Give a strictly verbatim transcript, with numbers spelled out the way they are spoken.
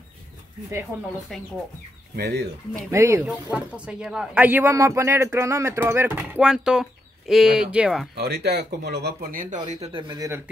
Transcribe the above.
Dejo, no lo tengo medido. Medido. Medido. Yo cuánto se lleva. Allí vamos a poner el cronómetro a ver cuánto eh, bueno, lleva. Ahorita como lo va poniendo, ahorita te medir el tiempo.